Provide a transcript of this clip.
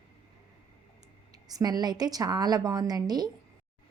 Smell అయితే చాలా బాగుందండి.